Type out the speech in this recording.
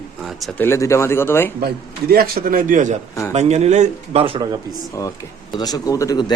আচ্ছা, তাহলে দুইটা মাদি কত ভাই? ভাই যদি একসাথে নেয় 2000, ভাঙ্গিয়া নিলে 1200 টাকা পিস। ওকে, তো দর্শক কবুতরটুকু।